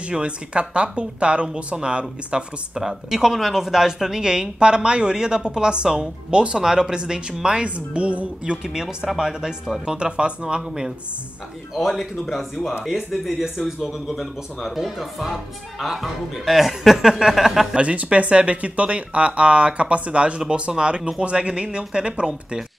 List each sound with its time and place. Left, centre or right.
0.0 s speech: right
2.7 s speech: centre; by 8.3 s right
8.6 s speech: centre
11.7 s speech: centre
17.7 s speech: right